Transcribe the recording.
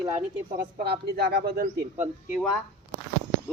आणि ते परस्पर आपली जागा बदलतील, पण केव्हा?